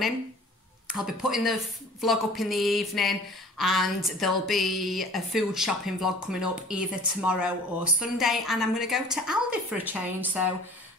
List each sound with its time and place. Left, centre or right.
0.9 s speech: centre